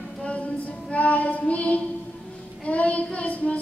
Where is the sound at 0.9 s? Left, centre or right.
Left.